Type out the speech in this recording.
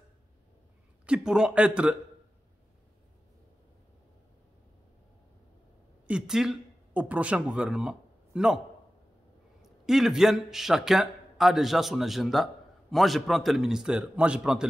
qui pourront être utiles au prochain gouvernement? Non. Ils viennent, chacun a déjà son agenda. Moi, je prends tel ministère. Moi, je prends tel.